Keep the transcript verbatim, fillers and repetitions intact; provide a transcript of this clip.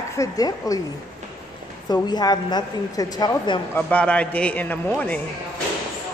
Accidentally. So we have nothing to tell them about our day in the morning.